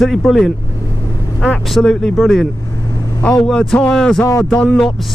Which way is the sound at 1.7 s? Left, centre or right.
Centre.